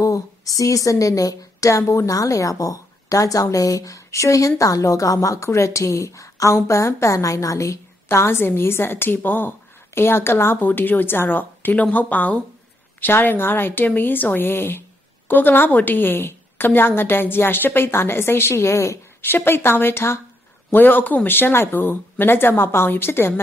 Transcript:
စည်းစနစ်နဲ့တန်ဖိုးနားလည်တာပေါ့။ဒါကြောင့်လေရွှေဟင်္သာလောကမှာအခုရက်ထိအောင်ပန်းပန်နိုင်တာလေသားစဉ်မြေးဆက်အထိပေါ့။အေးကကုလားဘိုတီတို့ကြတော့ဒီလိုမဟုတ်ပါဘူး။ရတဲ့ငါးတိုင်တင်ပြီးဆိုရင်ကိုကုလားဘိုတီရင်ခမငတန်ကြီးကရှစ်ပိဿာနဲ့အစိတ်ရှိရဲ့ရှစ်ပိဿာပဲထားငွေရောအခုမရှင်းလိုက်ဘူးမနက်ကျမှပေါင်ယူဖြစ်တယ်မ။